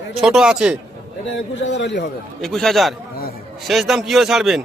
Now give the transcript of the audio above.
ছোট আছে। এটা 21,000 হলে হবে। 21,000। শেষ দাম কি হলে ছাড়বেন?